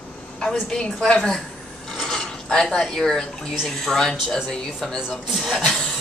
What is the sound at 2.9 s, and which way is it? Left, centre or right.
Speech, centre.